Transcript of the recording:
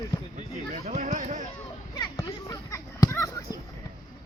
Давай, грай, грай.